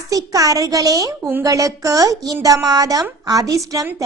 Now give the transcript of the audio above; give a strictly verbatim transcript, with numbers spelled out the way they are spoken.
ராசிக்காரர்களே, உங்களுக்கு இந்த மாதம் அதிர்ஷ்டம்.